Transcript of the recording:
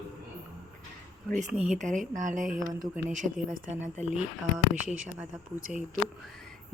ನೋಡಿ ಸ್ನೇಹಿತರೆ, ನಾಳೆ ಈ ಒಂದು ಗಣೇಶ ದೇವಸ್ಥಾನದಲ್ಲಿ ವಿಶೇಷವಾದ ಪೂಜೆ ಇದ್ದು.